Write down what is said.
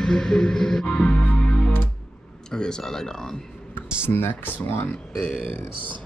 Okay, so I like that one. This next one is